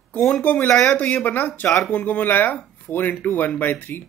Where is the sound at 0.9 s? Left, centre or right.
Left.